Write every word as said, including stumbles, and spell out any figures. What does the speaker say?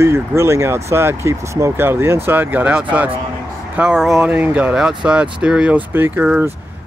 Do your grilling outside, keep the smoke out of the inside. Got outside power awnings. Power awning, got outside stereo speakers.